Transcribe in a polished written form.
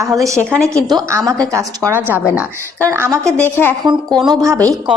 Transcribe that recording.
তাহলে সেখানে কিন্তু আমাকে কাস্ট করা যাবে না, কারণ আমাকে দেখে এখন কোনোভাবেই।